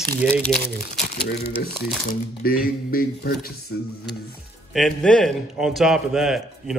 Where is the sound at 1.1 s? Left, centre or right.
Left.